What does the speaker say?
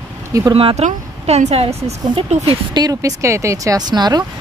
ఇప్పుడు మాత్రం 10 శారీస్ తీసుకుంటే 250 రూపీస్కి అయితే ఇచ్చేస్తున్నారు.